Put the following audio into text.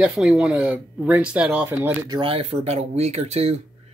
Definitely want to rinse that off and let it dry for about a week or two.